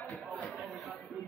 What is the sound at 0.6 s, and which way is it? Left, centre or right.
Chatter, centre.